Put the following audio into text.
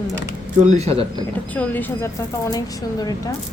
40,000 টাকা। এটা 40,000 টাকা, অনেক সুন্দর এটা।